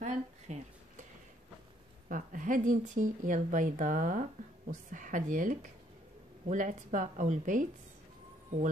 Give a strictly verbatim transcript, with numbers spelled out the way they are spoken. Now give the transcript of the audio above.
خير. فهذه انتي يا البيضاء والصحة ديالك والعتبه أو البيت.